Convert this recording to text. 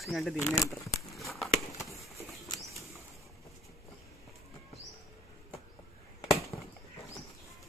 అంటే దీన్నే అంటారు.